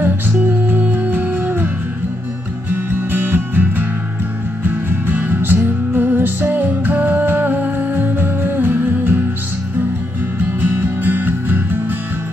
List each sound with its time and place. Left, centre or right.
0.0 s music: right
2.7 s music: right
10.6 s music: right